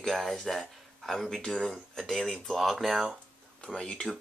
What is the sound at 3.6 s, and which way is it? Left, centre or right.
Speech, centre.